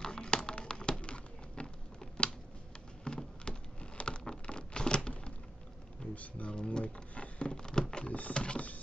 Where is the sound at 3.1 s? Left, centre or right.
Left.